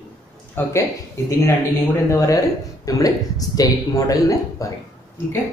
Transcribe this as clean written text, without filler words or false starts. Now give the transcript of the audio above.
Okay, ഇതിന് രണ്ടിനെയും കൂടി എന്താ പറയാറ്? നമ്മൾ സ്റ്റേറ്റ് മോഡൽ എന്ന് പറയും. ഓക്കെ.